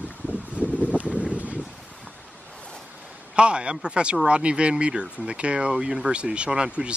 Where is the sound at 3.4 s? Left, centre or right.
Right.